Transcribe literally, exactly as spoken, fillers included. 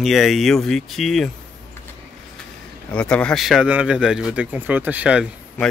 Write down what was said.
E aí eu vi que ela tava rachada, na verdade. Vou ter que comprar outra chave. Mas